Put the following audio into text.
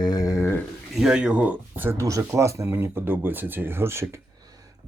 Я його, це дуже класно, мені подобається цей горщик.